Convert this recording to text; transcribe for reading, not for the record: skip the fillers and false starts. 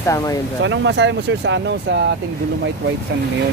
Tama yun, sir. So anong masabi mo, sir, sa ating Dolomite White Sand ngayon?